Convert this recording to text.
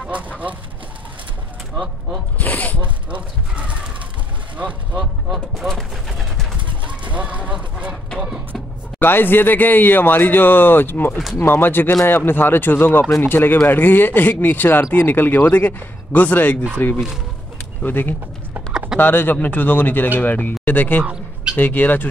Guys ये देखें, ये हमारी जो मामा चिकन है अपने सारे चूज़ों को अपने नीचे लेके बैठ गई है। एक नीचे शरारती है, निकल गया, वो देखें घुस रहा है एक दूसरे के बीच। वो देखें सारे जो अपने चूज़ों को नीचे लेके बैठ गई। ये देखें एक ये रहा।